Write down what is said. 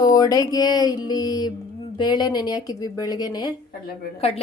ವಡೆಗೆ ಇಲ್ಲಿ ಬೇಳೆ ನೆನೆ ಹಾಕಿದ್ವಿ ಬೆಳಗ್ಗೆನೆ. ಕಡಲೆಬೇಳೆ. ಕಡಲೆ.